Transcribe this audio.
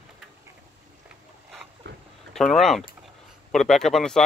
Turn around. Put it back up on the side.